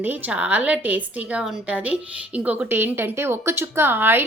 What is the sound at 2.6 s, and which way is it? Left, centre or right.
Speech, right.